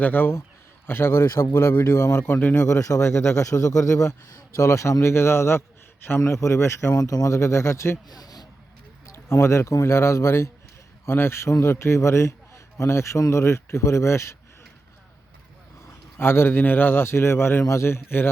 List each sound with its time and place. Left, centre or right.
0.0 s a man's voice: left
2.2 s a man's voice: left
2.6 s speech: left
6.9 s speech: left
7.3 s speech: left
8.1 s a sound: left
9.1 s speech: left
16.1 s a man's voice: left